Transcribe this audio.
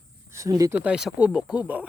So, dito tayo sa kubo-kubo.